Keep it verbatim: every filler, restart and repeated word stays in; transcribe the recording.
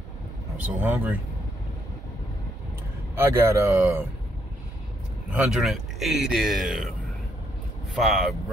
I'm so hungry. I got uh, one hundred eighty-five.